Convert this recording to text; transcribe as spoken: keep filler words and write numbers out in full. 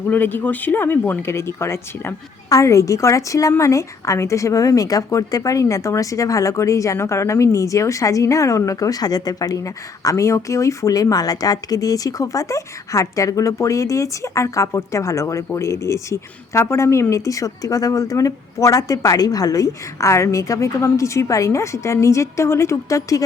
গুলো রেডি করছিল, আমি বোনকে রেডি করাচ্ছিলাম। আর রেডি করাচ্ছিলাম মানে আমি তো সেভাবে মেকআপ করতে পারি না, তোমরা সেটা ভালো করেই জানো, কারণ আমি নিজেও সাজি না আর অন্যকেও সাজাতে পারি না। আমি ওকে ওই ফুলের মালাটা আটকে দিয়েছি খোপাতে, হারটারগুলো পরিয়ে দিয়েছি আর কাপড়টা ভালো করে পরিয়ে দিয়েছি। কাপড় আমি এমনিতেই সত্যি কথা বলতে মানে পরাতে পারি ভালোই, আর মেকআপ মেকআপ আমি কিছুই পারি না, সেটা নিজেরটা হলে টুকটাক ঠিক।